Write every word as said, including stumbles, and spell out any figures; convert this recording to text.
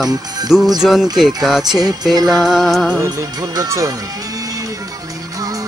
দুজনকে কাছে পেলাম। ভুল করছো।